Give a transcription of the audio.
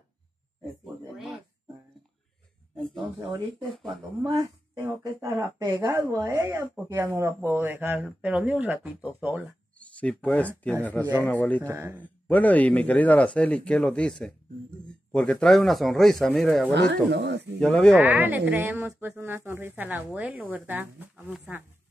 Es por demás. Entonces ahorita es cuando más tengo que estar apegado a ella, porque ya no la puedo dejar, pero ni un ratito sola. Sí, pues, tiene razón, abuelito. Bueno, y mi querida Araceli, ¿qué lo dice? Porque trae una sonrisa, mire, abuelito. Ah, no, sí. Ya la vio, ¿verdad? Le traemos pues una sonrisa al abuelo, ¿verdad? Vamos a